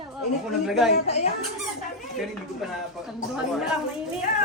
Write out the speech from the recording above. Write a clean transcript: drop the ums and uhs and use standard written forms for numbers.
Ako naglagay. Pero hindi ko pa na Lang mainit.